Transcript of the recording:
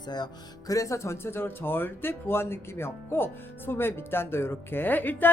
있어요. 그래서 전체적으로 절대 부한 느낌이 없고 소매 밑단도 이렇게 일단.